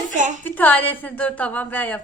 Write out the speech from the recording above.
Bir tanesini dur, tamam ben yap.